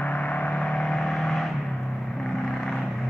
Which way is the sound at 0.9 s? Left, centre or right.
Centre.